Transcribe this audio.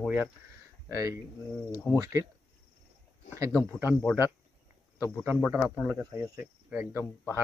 ডাঙৰীয়াৰ এই সমষ্টিত একদম ভূটান বৰ্ডাৰ। তো ভূটান বৰ্ডাৰ আপোনালোকে চাই আছে, একদম পাহাৰ।